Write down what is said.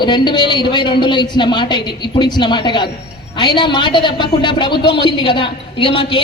2022లో ఇచ్చిన మాట ఇది, ఇప్పుడు ఇచ్చిన మాట కాదు. అయినా మాట తప్పకుండా ప్రభుత్వం వచ్చింది కదా, ఇక మాకే.